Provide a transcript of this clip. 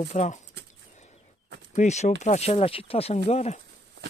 Qui sopra c'è la città santuario.